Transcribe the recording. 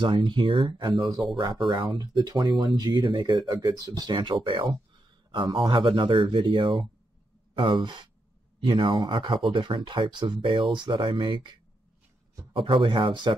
Design here, and those will wrap around the 21G to make a good substantial bale. I'll have another video of, you know, a couple different types of bales that I make. I'll probably have